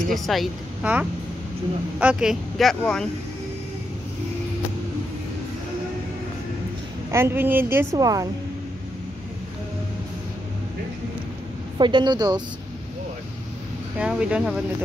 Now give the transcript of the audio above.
This side, huh? Okay, got one. And we need this one for the noodles. Yeah, we don't have a noodle.